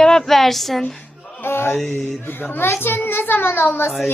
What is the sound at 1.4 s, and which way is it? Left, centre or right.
Speech, left.